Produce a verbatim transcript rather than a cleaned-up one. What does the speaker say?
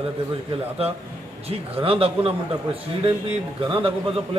ते भशेन केलें. आतां जी घरां दाखोवना म्हणटा पळय, C D M P घरां दाखोवपाचो प्लॅन.